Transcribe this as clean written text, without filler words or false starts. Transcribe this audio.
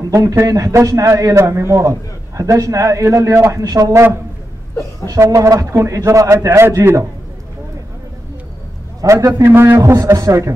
نظن كاين 11 عائلة عمي مراد، 11 عائلة اللي راح ان شاء الله راح تكون إجراءات عاجله. هذا فيما يخص السكن.